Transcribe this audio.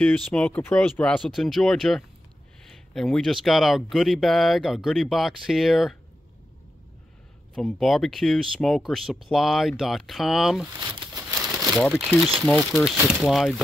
Smoker Pros, Braselton, Georgia. And we just got our goodie bag, our goodie box here from barbecuesmokersupply.com. barbecuesmokersupply.